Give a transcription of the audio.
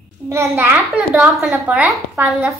இப்போ நான் அந்த ஆப்பிளை ட்ரா பண்ண போகிறேன் பாருங்க.